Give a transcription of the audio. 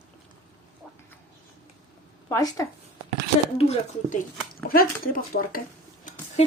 Бачите? Це дуже крутий. Вже три повторки.